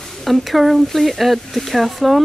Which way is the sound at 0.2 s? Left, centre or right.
Centre.